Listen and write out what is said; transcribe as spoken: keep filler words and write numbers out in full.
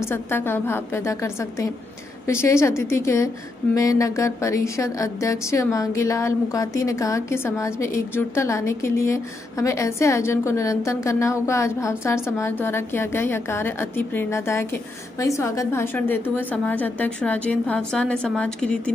सत्ता का भाव पैदा कर सकते हैं। विशेष अतिथि के में नगर परिषद अध्यक्ष मांगीलाल मुकाती ने कहा कि समाज में एकजुटता लाने के लिए हमें ऐसे आयोजन को निरंतर करना होगा। आज भावसार समाज द्वारा किया गया यह कार्य अति प्रेरणादायक है। वहीं स्वागत भाषण देते हुए समाज अध्यक्ष राजेंद्र भावसार ने समाज की रीति।